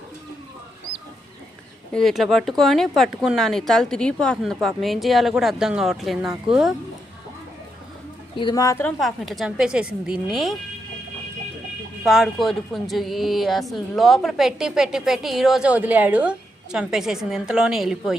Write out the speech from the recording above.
ఇది ఇట్లా పట్టుకున్నాను, తల తిరిగిపోతుంది పాపం, ఏం చేయాలో కూడా అర్థం కావట్లేదు నాకు. ఇది మాత్రం పాపం ఇట్లా చంపేసేసింది దీన్ని. పాడుకోదు పుంజు. ఈ అసలు లోపల పెట్టి పెట్టి పెట్టి ఈరోజే వదిలాడు, చంపేసేసింది ఇంతలోనే వెళ్ళిపోయి.